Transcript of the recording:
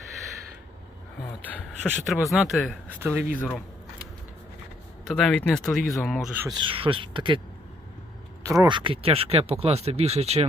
От. Що ще треба знати з телевізором? Та навіть не з телевізором, може щось таке трошки тяжке покласти більше, ніж.